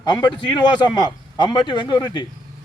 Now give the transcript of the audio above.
Ambati Srinivasamma, Ambati Venkatareddy.